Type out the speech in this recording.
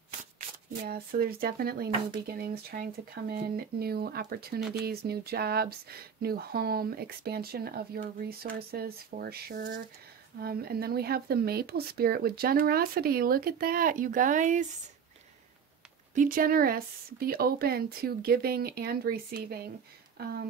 Yeah, so there's definitely new beginnings trying to come in, new opportunities, new jobs, new home, expansion of your resources for sure. And then we have the maple spirit with generosity. Look at that, you guys. Be generous. Be open to giving and receiving.